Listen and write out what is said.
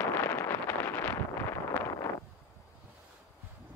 (no speech)